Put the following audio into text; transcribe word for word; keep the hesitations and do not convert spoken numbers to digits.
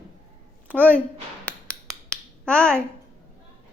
ওই আয়।